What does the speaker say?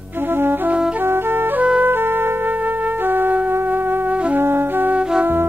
(no speech)